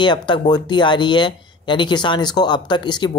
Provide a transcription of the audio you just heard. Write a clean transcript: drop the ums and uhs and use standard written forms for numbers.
अब तक बोती आ रही है, यानी किसान इसको अब तक इसकी।